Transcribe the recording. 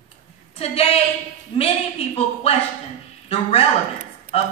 Today, many people question the relevance of